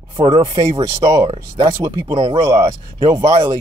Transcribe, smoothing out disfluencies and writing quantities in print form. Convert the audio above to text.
for their favorite stars. That's what people don't realize. They'll violate.